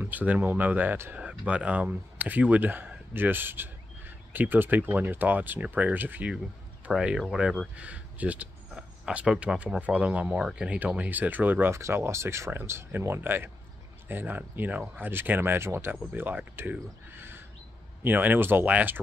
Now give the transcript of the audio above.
So then we'll know that. But if you would just keep those people in your thoughts and your prayers if you pray or whatever. Just, I spoke to my former father-in-law, Mark, and he told me, he said, it's really rough because I lost 6 friends in one day. And I just can't imagine what that would be like to, and it was the last